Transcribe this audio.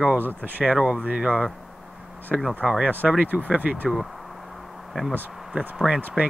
Goes at the shadow of the signal tower. Yeah, 7252. That's brand spanking.